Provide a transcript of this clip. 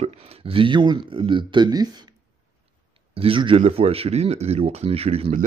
Di yiwet n tallit, di 2020, di lweqt-nni n Crif Mellal.